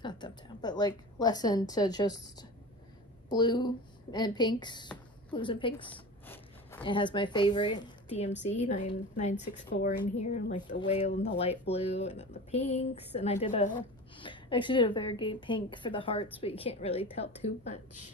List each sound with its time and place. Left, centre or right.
0.0 s a woman's voice: centre